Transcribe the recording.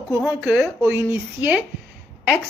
Courant que oinitié ex.